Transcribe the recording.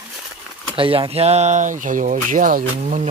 Hlais yas thiab yog yuav ziab los yus muaj.